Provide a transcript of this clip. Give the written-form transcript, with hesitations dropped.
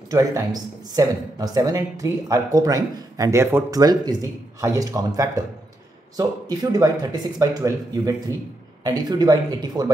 12 times 7. Now 7 and 3 are coprime, and therefore 12 is the highest common factor. So if you divide 36 by 12, you get 3. And if you divide 84 by